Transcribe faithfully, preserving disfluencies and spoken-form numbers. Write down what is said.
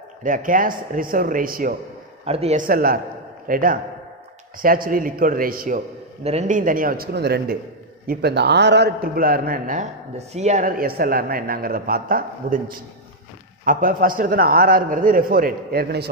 ரைட்டா? Cash reserve ratio, அடுத்து SLR, ரைட்டா? Statutory liquid ratio. இந்த ரெண்டையும் தனியாக வச்சுக்கணும். இந்த ரெண்டு. இப்போ இந்த ஆர்ஆர் ட்ரிபிள் ஆர்னா என்ன, இந்த சிஆர்ஆர் எஸ்எல்ஆர்னா என்னங்கிறத பார்த்தா முடிஞ்சு. அப்போ ஃபஸ்ட் எடுத்தோன்னா ஆர்ஆருங்கிறது ரெஃபோ ரேட், ஏற்கனவே.